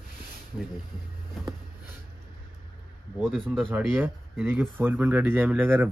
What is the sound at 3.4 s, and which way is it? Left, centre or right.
Speech, centre.